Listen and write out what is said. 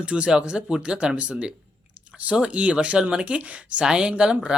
చూసే అవకాశం పూర్తిగా కనిపిస్తుంది. సో ఈ వర్షాలు మనకి సాయంకాలం.